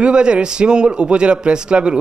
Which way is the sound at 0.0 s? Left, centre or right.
Right.